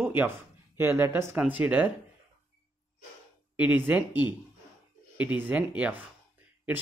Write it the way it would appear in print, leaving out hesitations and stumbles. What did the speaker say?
F. Here let us consider it is an E, it is an F. Its